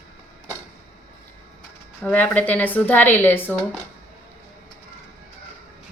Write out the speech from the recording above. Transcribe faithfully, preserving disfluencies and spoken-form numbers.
હવે આપણે તેને સુધારી લેશું.